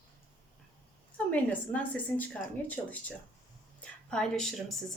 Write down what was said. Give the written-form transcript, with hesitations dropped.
Ama en azından sesini çıkarmaya çalışacağım. Paylaşırım sizinle.